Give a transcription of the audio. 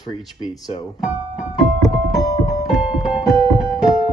For each beat, so.